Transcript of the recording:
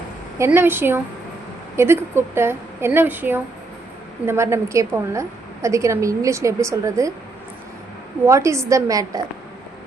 என்ன விஷயம்? எதுக்கு கூப்பிட்ட? என்ன விஷயம்? இந்த மாதிரி நம்ம கேட்போம்ல, அதுக்கு நம்ம இங்கிலீஷில் எப்படி சொல்கிறது? What is the matter?